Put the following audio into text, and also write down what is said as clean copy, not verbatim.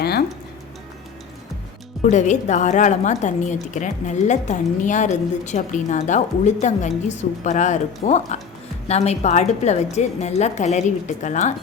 கூடவே தாராளமாக தண்ணி ஊற்றிக்கிறேன். நல்ல தண்ணியாக இருந்துச்சு அப்படின்னா தான் உளுத்தங்கஞ்சி சூப்பராக இருக்கும். நம்ம இப்போ அடுப்பில் வச்சு நல்லா கிளறி விட்டுக்கலாம்.